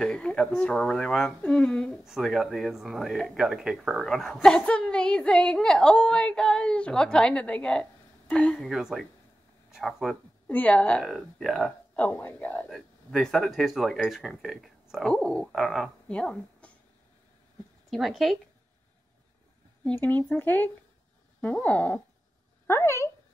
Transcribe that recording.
Cake at the store where they went. So they got these and they got a cake for everyone else. That's amazing. Oh my gosh. What kind did they get? I think it was like chocolate. Yeah. Yeah. Oh my god. They said it tasted like ice cream cake. So Ooh. I don't know. Yum. Do you want cake? You can eat some cake? Oh. Hi.